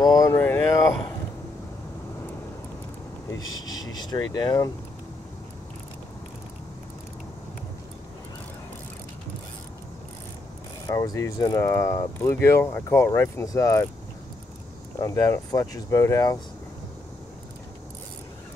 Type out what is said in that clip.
On right now. She's straight down. I was using a bluegill. I caught it right from the side. I'm down at Fletcher's Boathouse.